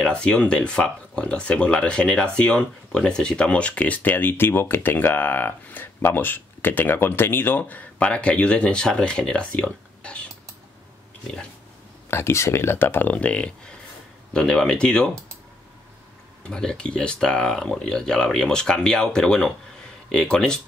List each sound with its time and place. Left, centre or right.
0.0 s speech: centre
12.1 s speech: left; by 15.0 s centre
16.4 s speech: centre